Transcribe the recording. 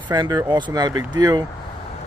Fender, also not a big deal.